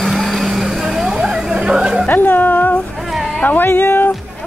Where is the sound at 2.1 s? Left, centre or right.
Left.